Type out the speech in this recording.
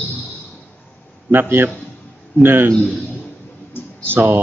นับนี้ครับ 1 2